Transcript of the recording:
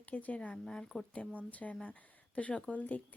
যে রান্না আর করতে মন চায় না। তো সকল দিক।